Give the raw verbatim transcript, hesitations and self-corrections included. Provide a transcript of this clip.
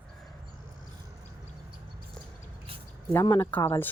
ఇలా మనకు కావాల్సిన.